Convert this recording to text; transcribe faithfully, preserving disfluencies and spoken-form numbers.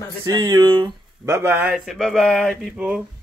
See you. Bye bye. Say bye bye, people.